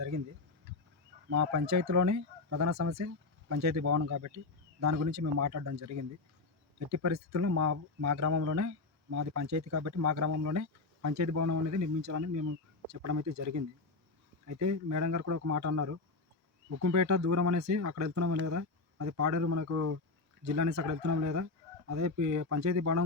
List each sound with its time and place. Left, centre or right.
1.3 s speech: right